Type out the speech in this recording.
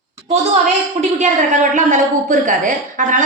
பொதுவாகவே குட்டி குட்டியாக இருக்கிற கருவாட்டில் அந்த அளவுக்கு உப்பு இருக்காது. அதனால.